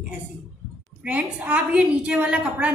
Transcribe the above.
ऐसे। फ्रेंड्स, आप ये नीचे वाला कपड़ा